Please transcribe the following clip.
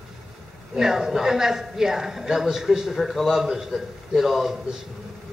No, unless, yeah. That was Christopher Columbus that did all this.